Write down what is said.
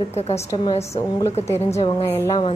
இருக்க கஸ்டமர்ஸ், உங்களுக்கு தெரிஞ்சவங்க எல்லாம்.